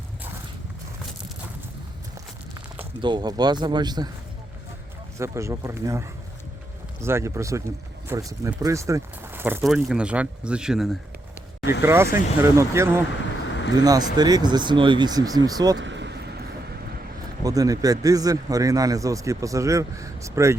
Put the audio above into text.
Довга база, бачите. Це Peugeot Partner. Ззаді присутній прицепний пристрій. Парктроніки, на жаль, зачинені. І красень Renault Kangoo, 12 рік, за ціною 8700. 1,5 дизель, оригінальний заводський пасажир, спрей.